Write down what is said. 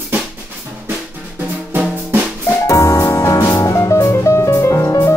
(no speech)